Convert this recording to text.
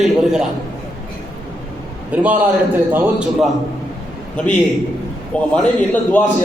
வருகிறார். பெருமானாரிடத்தில் தகவல் சொல்றாங்க, நபியே உங்க மனைவி என்ன துவா.